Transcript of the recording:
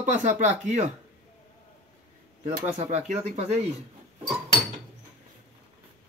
Passar pra aqui, ó. Pra ela passar pra aqui, ela tem que fazer isso.